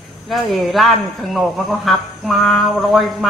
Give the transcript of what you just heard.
แล้วไอ้ร้านข้างนอกมันก็หักมาลอยมา